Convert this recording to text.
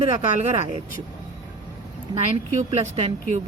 రకాలుగా రాయొచ్చు. 9 cube plus 10 cube.